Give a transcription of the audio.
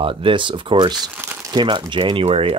This, of course, came out in January.